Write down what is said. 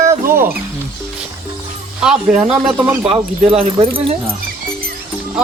જો, આ બહેના મેં તમને ભાવ કીધેલા છે, બરાબર છે? હા.